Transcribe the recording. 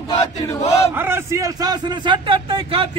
காத்திடுவோம். அரசியல் சாசன சட்டத்தை.